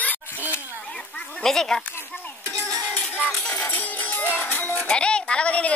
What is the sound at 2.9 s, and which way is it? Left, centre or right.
Music, left.